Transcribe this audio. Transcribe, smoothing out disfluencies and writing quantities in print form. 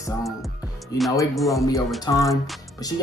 Song. You know, it grew on me over time, but she